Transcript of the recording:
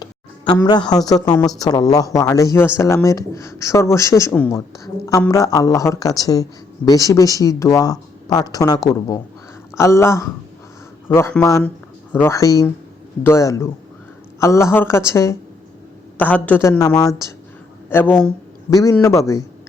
আমরা হজরত মুহাম্মদ সাল্লাল্লাহু আলাইহি ওয়াসাল্লামের সর্বশেষ উম্মত। আমরা আল্লাহর কাছে বেশি বেশি দোয়া প্রার্থনা করব। আল্লাহ রহমান রহিম দয়ালু। আল্লাহর কাছে তাহাজ্জুদের নামাজ এবং বিভিন্নভাবে।